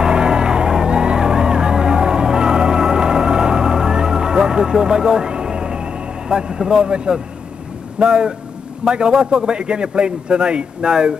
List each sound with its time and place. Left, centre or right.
0.0 s music: right
6.7 s a man's voice: right